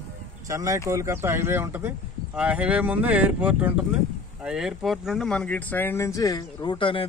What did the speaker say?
Chennai Kolkata highway ఉంటుంది. ఆ highway ముందే ఎయిర్పోర్ట్ ఉంటుంది. ఆ ఎయిర్పోర్ట్ నుండి మనకి ఇటు సైడ్ నుంచి రూట్ అనేది.